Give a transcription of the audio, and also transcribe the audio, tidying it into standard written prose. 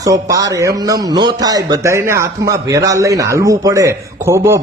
પાર એમનેમ નો થાય, બધાયને હાથમાં ભેરા લઈને હાલવું પડે. ખોબો.